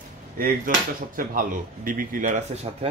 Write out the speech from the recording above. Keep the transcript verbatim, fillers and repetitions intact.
এই এক্সস্টটা সবচেয়ে ভালো, ডিবি কিলার আছে সাথে।